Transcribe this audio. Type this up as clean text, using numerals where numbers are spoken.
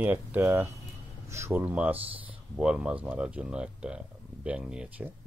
একটা শোল মাছ, বোয়াল মাছ মারার জন্য একটা ব্যাঙ নিয়েছে।